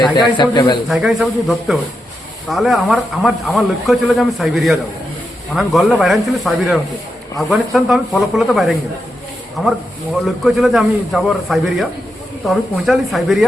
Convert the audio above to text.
জায়গা হিসাবে যদি ধরতে হয়, তাহলে আমার আমার আমার লক্ষ্য ছিল যে আমি সাইবেরিয়া যাবো। মানে আমি গল্লে বাইরে ছিল সাইবেরিয়ার মধ্যে, আফগানিস্তান তো আমি ফলতে বাইরে গেলি। আমার লক্ষ্য ছিল যে আমি যাবো সাইবেরিয়া। তো আমি পৌঁছালি সাইবেরিয়া।